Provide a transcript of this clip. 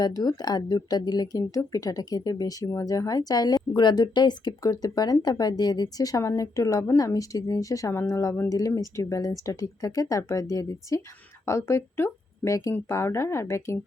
দুধ, আর দুধটা দিলে কিন্তু পিঠাটা খেতে বেশি মজা হয়। চাইলে গুঁড়া দুধটা স্কিপ করতে পারেন। তারপর দিয়ে দিচ্ছি সামান্য একটু লবণ, আর মিষ্টি জিনিসে সামান্য লবণ দিলে মিষ্টির ব্যালেন্সটা ঠিক থাকে। তারপরে দিয়ে দিচ্ছি অল্প একটু বেকিং পাউডার, আর বেকিং